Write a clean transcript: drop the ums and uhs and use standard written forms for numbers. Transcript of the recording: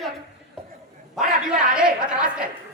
வாடா, அப்படி வாடா, டேய், வாடா, ராஸ்கல்.